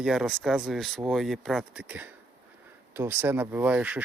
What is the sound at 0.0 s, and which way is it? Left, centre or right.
Speech, centre.